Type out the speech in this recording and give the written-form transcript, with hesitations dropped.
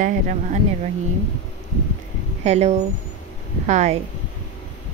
Bismillahirrahmanirrahim. Hello, hi.